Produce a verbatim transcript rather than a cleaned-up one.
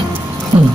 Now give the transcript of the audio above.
うん。